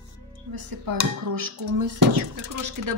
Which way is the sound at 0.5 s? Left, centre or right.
Right.